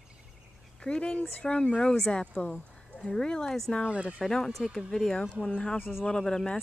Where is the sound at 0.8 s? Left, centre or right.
Centre.